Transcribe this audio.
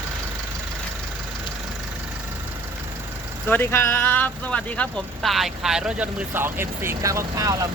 สวัสดีครับ สวัสดีครับผมต่ายขายรถยนต์มือ 2 MC 999ลำ